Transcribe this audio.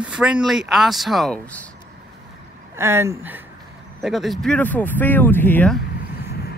Friendly assholes. And they got this beautiful field here.